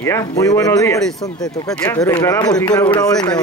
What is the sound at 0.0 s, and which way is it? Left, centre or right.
Speech, centre.